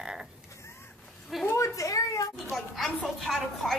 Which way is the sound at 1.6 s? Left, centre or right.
Left.